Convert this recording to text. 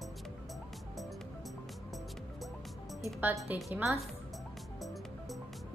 引っ張っていきます。